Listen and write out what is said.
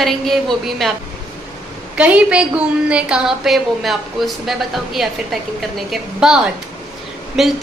करेंगे वो भी मैं आप कहीं पे घूमने, कहाँ पे वो मैं आपको सुबह बताऊंगी या फिर पैकिंग करने के बाद। मिलती।